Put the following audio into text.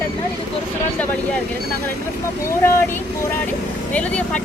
தான் இதுக்கு ஒரு சிறந்த வழியாக இருக்குது. நாங்கள் 2 வருஷமாக போராடி போராடி எழுதிய.